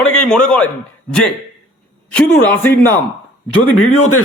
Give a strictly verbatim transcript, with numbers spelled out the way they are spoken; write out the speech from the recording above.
অনেকেই মনে করেন যে শুধু রাশির নাম যদি ভিডিওতে।